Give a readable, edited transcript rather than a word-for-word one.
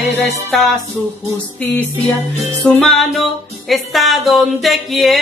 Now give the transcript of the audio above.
Está su justicia, su mano está donde quiera.